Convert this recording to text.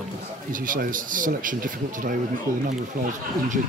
As you say, the selection difficult today with a number of players injured.